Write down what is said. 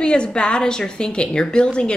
Be as bad as you're thinking. You're building